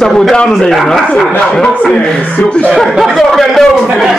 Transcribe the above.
Double down on it, you know. You gotta bend over for these.